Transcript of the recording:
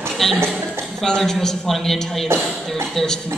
And Father Joseph wanted me to tell you that there's food.